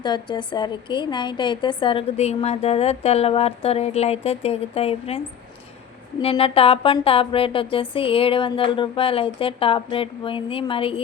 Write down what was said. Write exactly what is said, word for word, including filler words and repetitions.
వచ్చేసరికి నైట్ అయితే సరుకు దిగుమతి, తెల్లవారితో రేట్లు అయితే తెగుతాయి ఫ్రెండ్స్. నిన్న top and top rate వచ్చేసి ఏడు వందల రూపాయలు అయితే టాప్ రేట్ పోయింది. మరి.